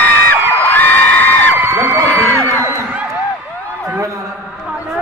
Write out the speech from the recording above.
แล้วก็ถึงเวลาแล้ว ถึงเวลาแล้ว